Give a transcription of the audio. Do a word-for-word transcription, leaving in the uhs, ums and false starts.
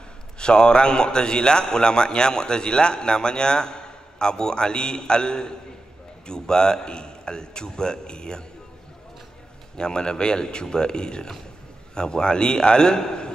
Seorang Mu'tazilah, ulamanya Mu'tazilah namanya Abu Ali Al-Jubai. Al-Jubai ya. Nyaman Nabi Al-Jubai. Abu Ali Al.